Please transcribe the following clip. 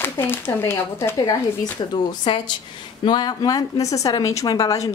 E tem aqui também, ó, vou até pegar a revista do set. Não é necessariamente uma embalagem.